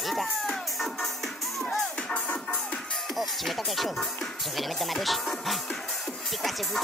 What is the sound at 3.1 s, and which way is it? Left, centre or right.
Music, centre.